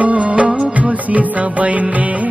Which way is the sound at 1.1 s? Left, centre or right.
Right.